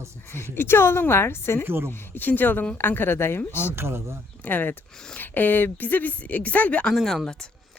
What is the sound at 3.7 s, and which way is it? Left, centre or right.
Speech, right.